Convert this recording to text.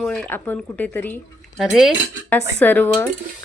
आपण कुठेतरी अरे सर्व.